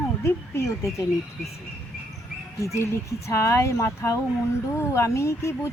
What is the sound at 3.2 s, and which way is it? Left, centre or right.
Speech, left.